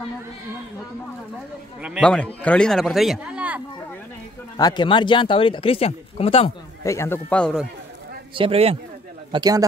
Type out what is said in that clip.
Vámonos, Carolina, a la portería. A quemar llanta ahorita. Cristian, ¿cómo estamos? Hey, ando ocupado, bro. Siempre bien. ¿Aquí andas?